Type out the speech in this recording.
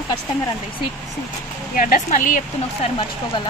ఖచ్చితంగా రండి. ఈ అడ్రస్ మళ్ళీ చెప్తున్నా ఒకసారి మర్చిపోగల.